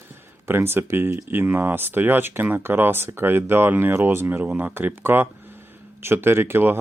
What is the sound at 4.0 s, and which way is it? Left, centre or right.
Speech, right.